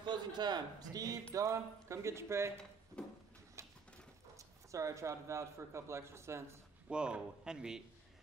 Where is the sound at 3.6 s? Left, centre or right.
Right.